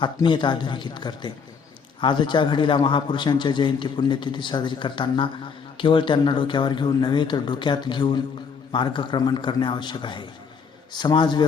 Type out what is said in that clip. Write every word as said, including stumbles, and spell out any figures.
आत्मीयता अधोरेखित करते. आजच्या घडीला महापुरुषांच्या जयंती, पुण्यतिथी साजरी करताना केवळ त्यांना डोक्यावर घेऊन नव्हे, तर डोक्यात घेऊन मार्गक्रमण करणे आवश्यक आहे. समाज.